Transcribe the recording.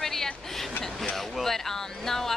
Ready yet. Yeah, well, But now.